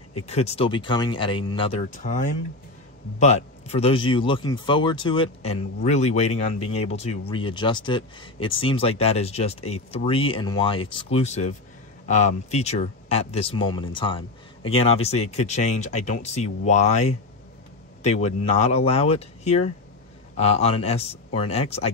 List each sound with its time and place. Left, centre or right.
0.3 s speech: left